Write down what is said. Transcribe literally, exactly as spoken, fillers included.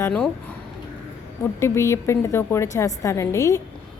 ఉట్టి బియ్య పిండితో కూడా చేస్తానండి.